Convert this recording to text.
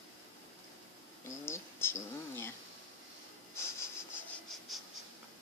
Bonitinha.